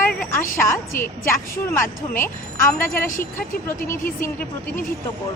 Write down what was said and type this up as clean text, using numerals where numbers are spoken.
আশা যে জাকসুর মাধ্যমে আমরা যারা শিক্ষার্থী প্রতিনিধি সিনেটে প্রতিনিধিত্ব করব।